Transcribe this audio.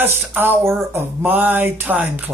Last hour of my time.